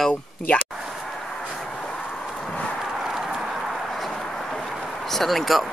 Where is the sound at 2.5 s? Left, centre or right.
Left.